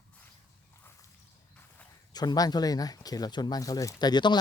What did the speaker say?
ชนบ้านเขาเลยนะเขตเราชนบ้านเขาเลยแต่เดี๋ยวต้อง